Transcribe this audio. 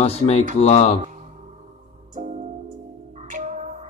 Must make love.